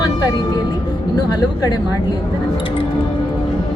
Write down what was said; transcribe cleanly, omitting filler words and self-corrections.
ಅಂತ ರೀತಿಯಲ್ಲಿ ಇನ್ನೂ ಹಲವು ಕಡೆ ಮಾಡಲಿ ಅಂತ ನಾನು.